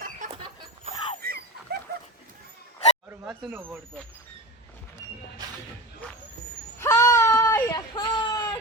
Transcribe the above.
મારું માથું ન ફોડતો. હાય હાય.